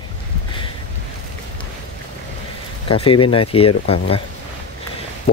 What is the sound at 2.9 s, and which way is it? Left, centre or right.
Speech, centre.